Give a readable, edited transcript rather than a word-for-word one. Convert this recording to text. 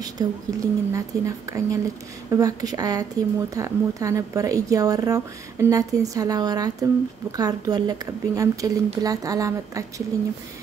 ደውይልኝ፣ እናቴ ናፍቃኛለች፣ እባክሽ አያቴ ሞታ ነበረ እያወራው እናቴን ሳላወራትም ካርዱ አለቀብኝ አምጭልኝ ብላት አላመጣችልኝም።